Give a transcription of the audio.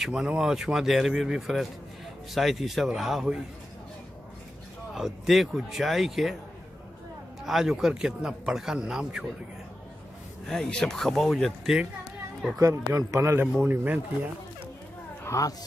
लक्ष्मणवा उछमा देर भी फ्रेत शायद ये सब रहा हुई। और देख जाई के आज ओकर कितना बड़का नाम छोड़ गए है। ये सब खबाऊ जब देख ओकर जौन बनल है मोन्यूमेंट यहाँ हाथ।